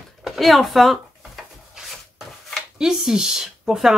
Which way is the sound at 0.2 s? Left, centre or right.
Centre.